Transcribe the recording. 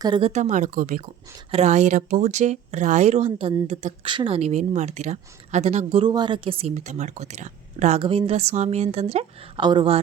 ಕರಗತ ಮಾಡ್ಕೋಬೇಕು. ರಾಯರ ಪೂಜೆ, ರಾಯರು ಅಂತಂದ ತಕ್ಷಣ ನೀವೇನು ಮಾಡ್ತೀರಾ, ಅದನ್ನು ಗುರುವಾರಕ್ಕೆ ಸೀಮಿತ ಮಾಡ್ಕೋತೀರಾ. ರಾಘವೇಂದ್ರ ಸ್ವಾಮಿ ಅಂತಂದರೆ ಅವರು ವಾರ.